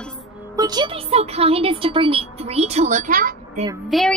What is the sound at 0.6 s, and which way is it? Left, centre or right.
Speech, centre.